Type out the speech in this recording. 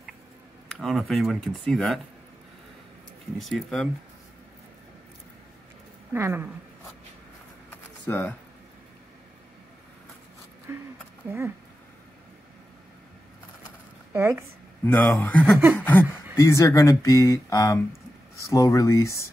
I don't know if anyone can see that. Can you see it, Feb? Animal. It's, Yeah. Eggs? No. These are going to be slow release.